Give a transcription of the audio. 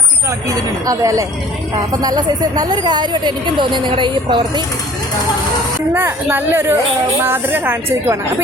Collect ചെയ്തിട്ടുണ്ട്. അതെ അല്ലേ? അപ്പം നല്ല സൈസ്, നല്ലൊരു കാര്യമായിട്ട് എനിക്കും തോന്നി നിങ്ങളുടെ ഈ പ്രവൃത്തി. ഇന്ന് നല്ലൊരു മാതൃക കാണിച്ചിരിക്കുവാണ്. അപ്പൊ.